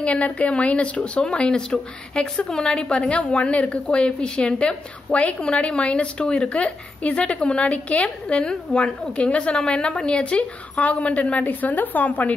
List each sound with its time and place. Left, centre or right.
0.0 s a woman's voice: left